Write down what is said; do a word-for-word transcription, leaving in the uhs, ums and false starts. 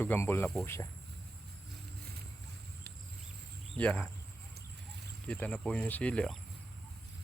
Gambol na po siya. Yan. Kita na po yung sili, oh.